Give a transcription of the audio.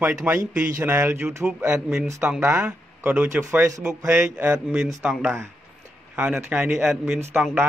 ថ្មីៗពី Channel YouTube Admin Standard ក៏ដូចជា Facebook Page Admin Standard។ ហើយនៅថ្ងៃនេះ Admin Standard